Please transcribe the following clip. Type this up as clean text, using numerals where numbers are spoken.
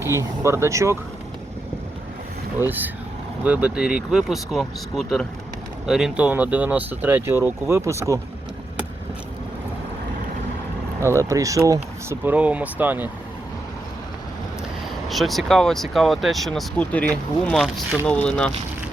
Такий бардачок. Ось вибитий рік випуску. Скутер орієнтовно 93-го року випуску. Але прийшов в суперовому стані. Що цікаво, цікаво те, що на скутері гума встановлена.